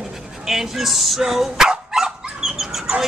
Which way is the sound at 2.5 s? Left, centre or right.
Centre.